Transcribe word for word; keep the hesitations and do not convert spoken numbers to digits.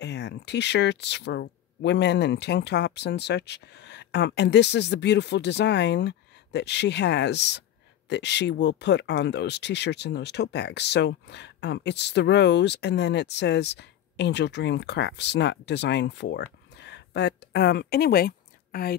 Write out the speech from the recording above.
and t-shirts for women and tank tops and such. Um, and this is the beautiful design that she has that she will put on those t-shirts and those tote bags. So um, it's the rose, and then it says Angel Dream Crafts, not Design for. But um, anyway, I